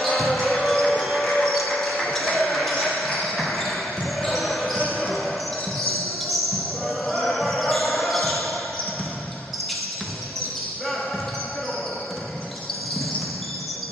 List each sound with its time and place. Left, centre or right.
0.0 s basketball bounce: centre
4.7 s basketball bounce: left
5.8 s basketball bounce: centre